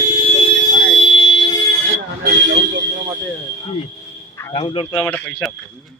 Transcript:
Automatic ગણાય છે. અને ડાઉનલોડ કરવા માટે પૈસા આપો.